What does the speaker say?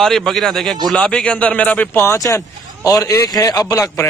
सारी बकरियां देखें, गुलाबी के अंदर मेरा भी 5 है और एक है अबलक।